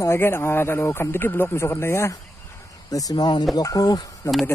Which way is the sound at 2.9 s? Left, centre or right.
Left.